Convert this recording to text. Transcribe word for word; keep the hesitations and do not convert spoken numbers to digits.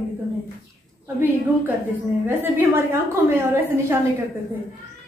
तुम्हें अभी गुम कर दी इसने। वैसे भी हमारी आंखों में और ऐसे निशाने करते थे।